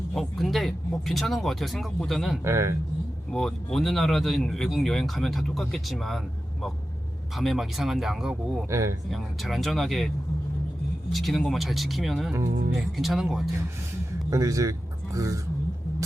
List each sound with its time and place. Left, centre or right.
0.2 s speech: centre
2.4 s a man's voice: right
3.3 s speech: centre
11.1 s speech: centre
14.3 s speech: right